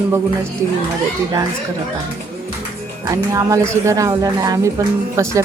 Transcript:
बघूनच टीव्हीमध्ये ती डान्स करत आहे आणि आम्हाला सुद्धा राहवलं नाही. आम्ही पण बसल्या.